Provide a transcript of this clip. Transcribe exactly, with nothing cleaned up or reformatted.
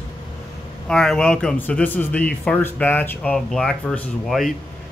All right, welcome. So this is the first batch of black versus white.